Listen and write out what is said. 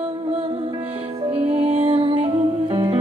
Ini.